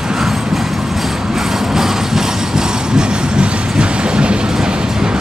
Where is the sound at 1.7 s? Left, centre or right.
Centre.